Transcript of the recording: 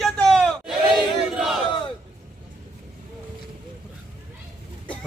ఐక్యత.